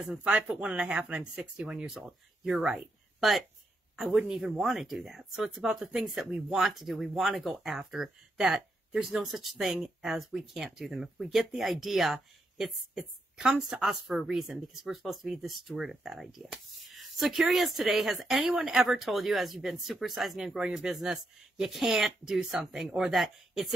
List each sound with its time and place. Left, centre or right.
0.0 s speech: right
1.9 s speech: centre
3.2 s speech: centre
3.9 s a sound: centre
4.3 s speech: centre